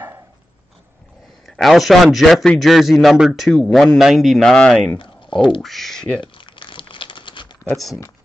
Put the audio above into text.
Alshon Jeffery jersey number 2 199. Oh, shit. That's some